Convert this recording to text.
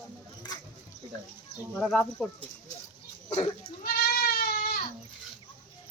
ওরা রাত করছে।